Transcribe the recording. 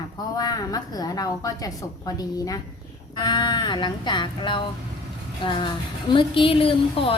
เพราะว่ามะเขือเราก็จะสุกพอดีนะ หลังจากเรา เมื่อกี้ลืมกด